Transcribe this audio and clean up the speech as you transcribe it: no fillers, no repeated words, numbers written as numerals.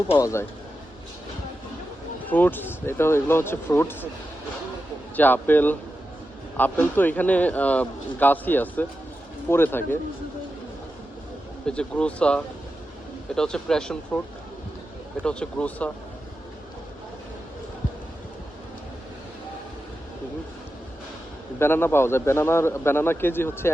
পাওয়া যায়। ফ্রুটস, এগুলো হচ্ছে ফ্রুটস, যে আপেল, আপেল তো এখানে গাছই আছে, পড়ে থাকে। এই যে গ্রোসা, এটা হচ্ছে প্যাশন ফ্রুট, এটা হচ্ছে গ্রোসা। ব্যানানা পাওয়া যায়, ব্যানানা কেজি হচ্ছে।